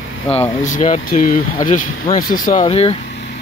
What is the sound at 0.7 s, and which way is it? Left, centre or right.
Speech, left.